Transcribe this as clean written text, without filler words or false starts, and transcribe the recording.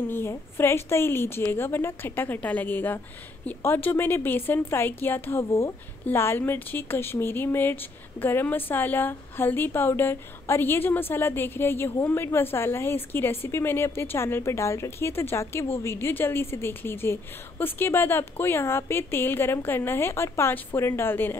है। फ्रेश दही लीजिएगा वरना खट्टा खट्टा लगेगा। और जो मैंने बेसन फ्राई किया था वो लाल मिर्ची, कश्मीरी मिर्च, गरम मसाला, हल्दी पाउडर और ये जो मसाला देख रहे हैं ये होममेड मसाला है। इसकी रेसिपी मैंने अपने चैनल पर डाल रखी है, तो जाके वो वीडियो जल्दी से देख लीजिए। उसके बाद आपको यहाँ पे तेल गरम करना है और 5 फोरन डाल देना है।